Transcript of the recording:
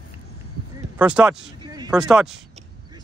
First touch. First touch.